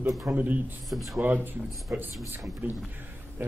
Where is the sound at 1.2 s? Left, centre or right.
Right.